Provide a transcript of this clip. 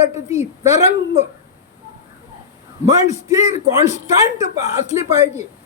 ती तरंग, मन स्थिर, कॉन्स्टंट असले पाहिजे.